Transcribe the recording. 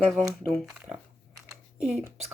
Lewo, dół, prawo. I